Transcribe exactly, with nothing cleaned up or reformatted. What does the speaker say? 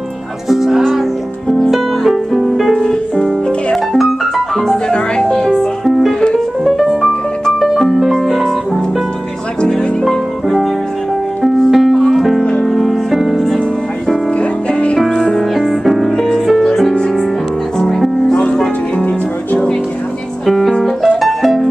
Hey, Kip. You doing all right? Good. Good. Alexa, you with you? Good, thanks. Yes. So it looks like that's, that's right. I was watching Antiques Roadshow. Okay, the next one.